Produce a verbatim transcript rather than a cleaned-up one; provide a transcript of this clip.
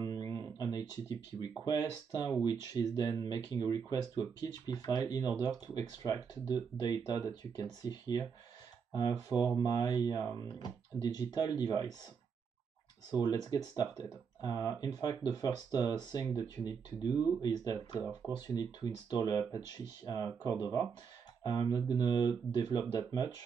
an H T T P request, uh, which is then making a request to a P H P file in order to extract the data that you can see here, uh, for my, um, digital device. So let's get started. Uh, in fact, the first, uh, thing that you need to do is that, uh, of course, you need to install Apache, uh, Cordova. I'm not gonna develop that much.